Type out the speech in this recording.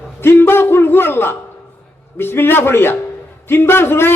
তিনবার কুলহু আল্লাহ বিসমিল্লাহ পড়িয়া, তিনবার সূরা।